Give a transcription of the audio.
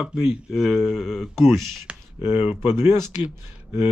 Кущ в подвески.